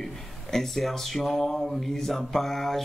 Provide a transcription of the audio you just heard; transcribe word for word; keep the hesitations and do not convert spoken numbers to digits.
Insertion, mise en page.